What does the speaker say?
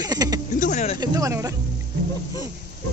എന്ത് മോനെ? എന്ത് മോനെ?